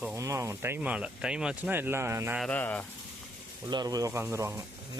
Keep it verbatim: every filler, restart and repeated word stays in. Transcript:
So இன்னும் அவங்க time ஆகலை. டைம் ஆச்சுன்னா எல்லாம் நேராக உள்ளார போய் உக்காந்துருவாங்க.